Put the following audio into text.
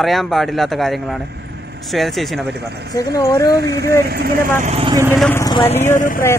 പറയാൻ പാടില്ലാത്ത കാര്യങ്ങളാണ് ശ്വേത ചേച്ചിനെ പറ്റി പറഞ്ഞത്. ശരിക്കും ഓരോ വീഡിയോ എഡിറ്റിങ്ങിന് പിന്നിലും വലിയൊരു.